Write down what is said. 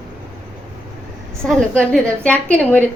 ચાલુ કરી દીધા. શાક કે મુહૂર્ત.